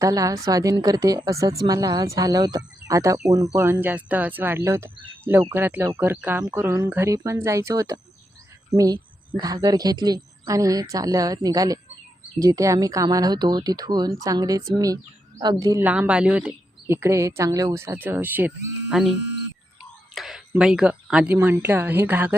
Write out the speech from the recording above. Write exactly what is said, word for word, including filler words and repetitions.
स्वाधीन करते असंच मला झालं होतं. आता ऊन पण जास्तच वाढलं होतं. लवकरात लवकर काम करून घरी पण जायचं होतं. मी घागर घेतली आणि चालत निघाले. जिथे आम्ही कामाला होतो तिथून चांगलेच मी अगदी लांब आले होते. इकडे चांगलं ऊसाचं शेत आणि बाई गं, आधी म्हटलं हे घागर.